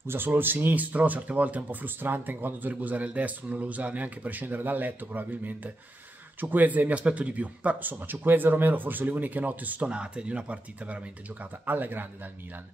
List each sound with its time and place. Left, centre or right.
0.0 s speech: right
2.7 s speech: right
9.8 s speech: right
11.6 s speech: right